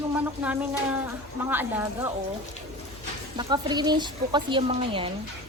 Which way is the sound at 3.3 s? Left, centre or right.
Centre.